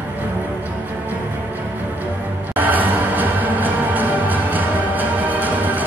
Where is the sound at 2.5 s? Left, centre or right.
Right.